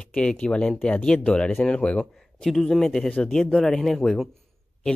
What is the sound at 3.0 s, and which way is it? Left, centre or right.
Speech, left.